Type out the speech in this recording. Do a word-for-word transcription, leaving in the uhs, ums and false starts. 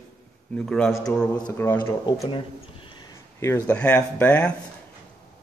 New garage door with the garage door opener. Here's the half bath.